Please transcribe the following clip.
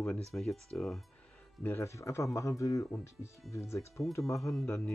Wenn ich es mir jetzt mir relativ einfach machen will und ich will 6 Punkte machen, dann